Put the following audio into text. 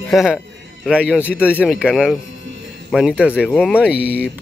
Rayoncito dice mi canal. Manitas de goma y